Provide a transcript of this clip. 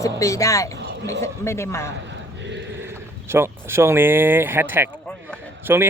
10 ปีได้ไม่ได้มา ช่วงนี้แฮชแท็ก ช่วงนี้